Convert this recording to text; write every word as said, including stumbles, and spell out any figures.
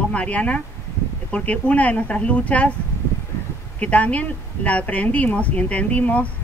Mariana, porque una de nuestras luchas, que también la aprendimos y entendimos.